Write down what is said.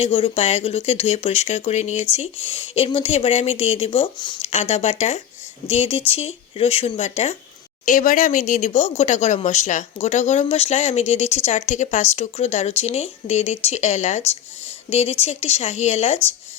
গরু পায়াগুলোকে ধুয়ে পরিষ্কার করে নিয়েছি। এর মধ্যে এবারে আমি দিয়ে দিব আদা বাটা, দিয়ে দিচ্ছি রসুন বাটা। এবারে আমি দিয়ে দিব গোটা গরম মশলা। গোটা গরম মশলায় আমি দিয়ে দিচ্ছি 4 থেকে 5 টুকরো দারুচিনি, দিয়ে দিচ্ছি এলাচ, দিয়ে দিচ্ছি একটি শাহি এলাচ।